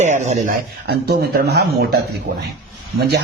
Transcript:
तयार झालेला आहे आणि तो मित्रांनो हा मोठा त्रिकोण आहे. म्हणजे.